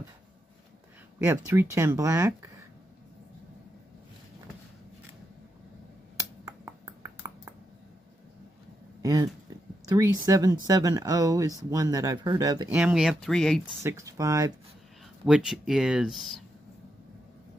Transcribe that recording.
We have 310 black. And 3770 is the one that I've heard of. And we have 3865, which is